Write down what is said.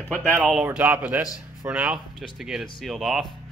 I put that all over top of this for now, just to get it sealed off.